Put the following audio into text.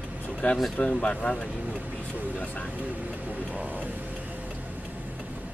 Su carne toda embarrada allí en el piso y la sangre bien culero.